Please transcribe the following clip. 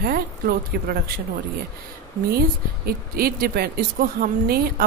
है क्लोथ की प्रोडक्शन हो रही है। Means it depend, इसको हमने।